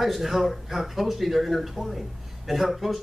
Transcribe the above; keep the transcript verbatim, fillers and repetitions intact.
And how, how closely they're intertwined and how closely.